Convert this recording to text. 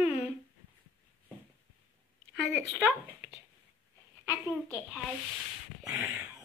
Has it stopped? I think it has.